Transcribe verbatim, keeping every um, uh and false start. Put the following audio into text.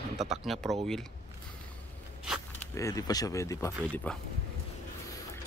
Ang tatak niya, Pro Wheel. Pwede pa siya, pwede pa, pwede pa.